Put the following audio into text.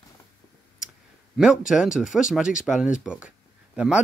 Milk turned to the first magic spell in his book, the